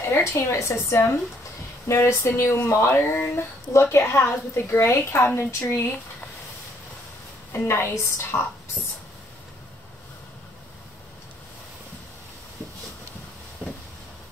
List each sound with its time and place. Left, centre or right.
0.1 s speech: left
7.5 s speech: left